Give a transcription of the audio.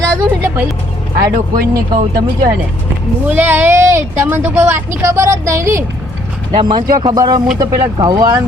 જાજો ને એટલે ભાઈ. આડો કોઈ નહીં કહું, તમે જો ને. બોલે એ તમને તો કોઈ વાતની ખબર જ નહીં ની. એટલે મને ચો ખબર હોય, હું તો પેલા ઘઉં વાળા.